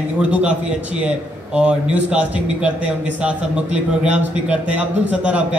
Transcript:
उर्दू काफ़ी अच्छी है और न्यूज़ कास्टिंग भी करते हैं, उनके साथ साथ मुख्तलिफ प्रोग्राम्स भी करते हैं। अब्दुल सत्तार आपका।